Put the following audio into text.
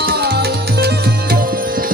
(no speech)